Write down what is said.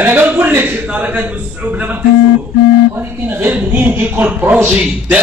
أنا كنقول لك الطريقة نوسعوا بلا ما نقيسوه، ولكن غير منين كيكون projet.